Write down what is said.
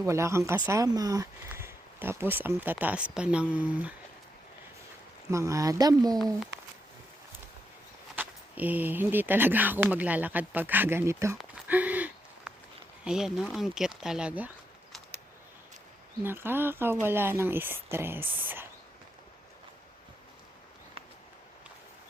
Wala kang kasama. Tapos ang tataas pa ng mga damo. Eh, hindi talaga ako maglalakad pagka ganito. Ayan, no? Ang cute talaga. Nakakawala ng stress.